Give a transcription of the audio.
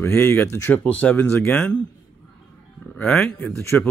Over here you got the 777s again, right? You got the triple.